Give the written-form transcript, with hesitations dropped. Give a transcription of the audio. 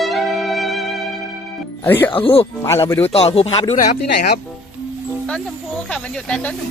อันนี้เอาครูมาเราไปดูต่อครูพาไปดูหน่อยครับที่ไหนครับ ต้นชมพู่ค่ะ มันอยู่ใต้ต้นชม